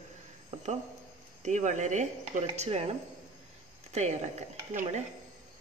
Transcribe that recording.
അപ്പം തീ വളരെ കുറച്ച് വേണം തയ്യാറാക്കാൻ. നമ്മുടെ